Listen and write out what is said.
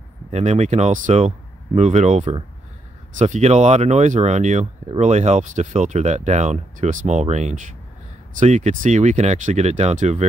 And then we can also move it over. So if you get a lot of noise around you, it really helps to filter that down to a small range. So you could see we can actually get it down to a very